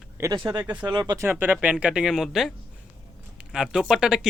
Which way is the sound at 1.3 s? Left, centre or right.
Right.